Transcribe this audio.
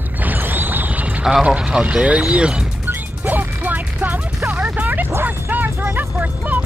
Oh, how dare you? Looks like some stars aren't. Four stars are enough for a small.